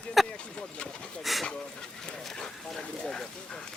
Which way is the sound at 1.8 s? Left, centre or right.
Centre.